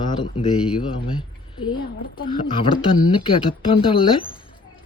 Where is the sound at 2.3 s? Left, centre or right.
Centre.